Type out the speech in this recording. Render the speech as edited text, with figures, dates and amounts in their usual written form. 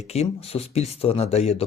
Яким суспільство надає.